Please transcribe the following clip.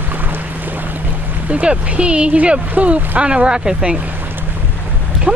He's got pee, he's got poop on a rock, I think. Come